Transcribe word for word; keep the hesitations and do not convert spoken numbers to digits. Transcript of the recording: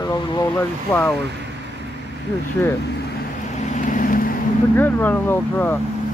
Over the little lady's flowers. Good shit. It's a good running little truck.